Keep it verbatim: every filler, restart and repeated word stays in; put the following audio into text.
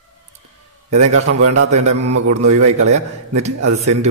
ഏതെങ്കിലും കഷ്ണം വേണ്ടാത്തതുണ്ടെങ്കിൽ നമുക്ക് ഇവിടുന്ന് ഒഴിവാക്കി കളയാം. എന്നിട്ട് അത് സെൻഡ്.